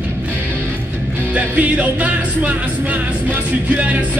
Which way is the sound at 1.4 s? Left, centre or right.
Right.